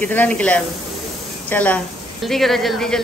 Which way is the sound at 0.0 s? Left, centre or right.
Centre.